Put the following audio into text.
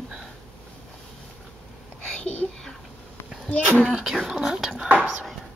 Yeah. Yeah. Be careful not to bump, sweetheart.